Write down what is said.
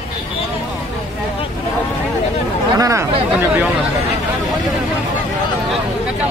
அண்ணா கொஞ்சம் இப்படி வாங்க.